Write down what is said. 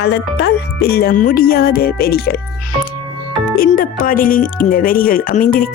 காலத்தால் வெல்ல முடியாத வரிகள். இந்த பாடலில் இந்த வரிகள் அமைந்திருக்க.